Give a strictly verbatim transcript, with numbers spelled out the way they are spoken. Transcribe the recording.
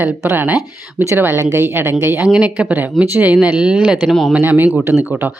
ഹെൽപ്പറാണ്. ഉമ്മച്ചിയുടെ വലങ്കൈ, ഇടങ്കൈ അങ്ങനെയൊക്കെ പറയാം. ഉമ്മച്ചി ചെയ്യുന്ന എല്ലാത്തിനും ഓമനാമ്മയും കൂട്ട് നിൽക്കും കേട്ടോ.